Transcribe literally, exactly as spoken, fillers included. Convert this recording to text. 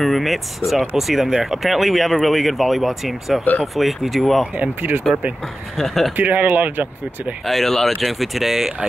Roommates, so we'll see them there. Apparently we have a really good volleyball team, so hopefully we do well. And Peter's burping. Peter had a lot of junk food today. I ate a lot of junk food today. I